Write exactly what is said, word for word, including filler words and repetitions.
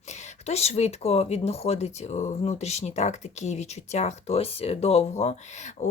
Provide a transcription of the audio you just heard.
Хтось швидко віднаходить внутрішні, так, такі відчуття, хтось довго.